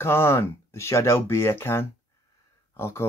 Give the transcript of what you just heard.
Khan, the Shadow Beer Can. I'll call.